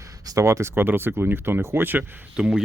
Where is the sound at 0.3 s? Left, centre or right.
Right.